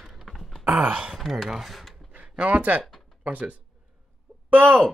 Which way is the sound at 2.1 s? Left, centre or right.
Right.